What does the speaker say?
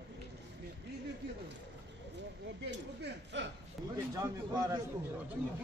Një tjetër. O Ben. O Ben. Një xhami para.